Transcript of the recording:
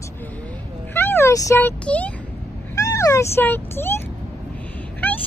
Hi, little Sharky. Hi, little Sharky. Hi,